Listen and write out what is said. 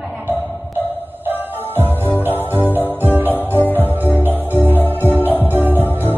Bài này.